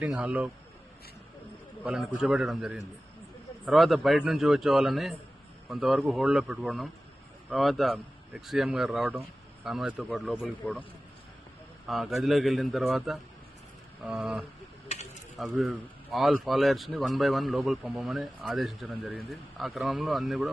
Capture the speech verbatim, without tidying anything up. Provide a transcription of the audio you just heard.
Meeting హాల్లో వాళ్ళని కూర్చోబెట్టడం జరిగింది. తర్వాత బయట నుంచి వచ్చే వాళ్ళని కొంతవరకు హోల్డ్లో పెట్టుకోవడం, తర్వాత ఎక్స్సీఎం గారు రావడం, కాన్వాయ్తో పాటు లోపలికి పోవడం, ఆ గదిలోకి వెళ్ళిన తర్వాత ఆ, అవి ఆల్ ఫాలోయర్స్ని one by one లోపలికి పంపమని ఆదేశించడం జరిగింది. ఆ క్రమంలో అన్నీ కూడా.